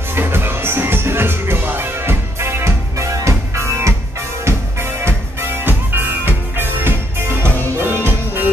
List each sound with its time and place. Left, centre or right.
0.1 s music: right